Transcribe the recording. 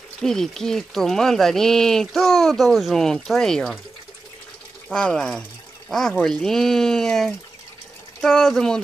Periquito, mandarim, tudo junto aí, ó. Olha lá, a rolinha, todo mundo.